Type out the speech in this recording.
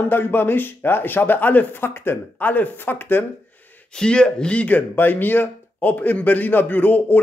Über mich. Ja, ich habe alle Fakten hier liegen bei mir, ob im Berliner Büro oder